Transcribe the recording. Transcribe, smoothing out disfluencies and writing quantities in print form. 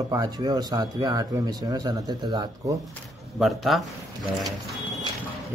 पाँचवें और सातवें आठवें मिसरे में सनअत तज़ाद को बरता गया है।